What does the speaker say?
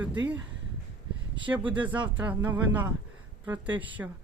Сюди. Ще буде завтра новина про те, що